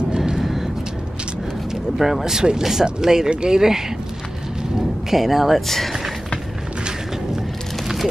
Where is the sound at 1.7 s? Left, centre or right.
Centre.